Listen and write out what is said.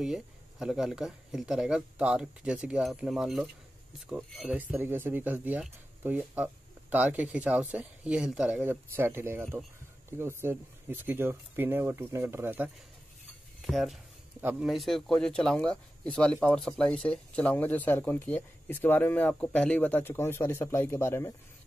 ये हल्का हल्का हिलता रहेगा तार। जैसे कि आपने मान लो इसको अगर इस तरीके से भी कस दिया तो ये तार के खिंचाव से ये हिलता रहेगा जब सेट हिलेगा तो, ठीक है। उससे इसकी जो पिन है वो टूटने का डर रहता है। खैर अब मैं इसे को जो चलाऊंगा इस वाली पावर सप्लाई से चलाऊंगा जो सेलकॉन की है। इसके बारे में मैं आपको पहले ही बता चुका हूँ इस वाली सप्लाई के बारे में।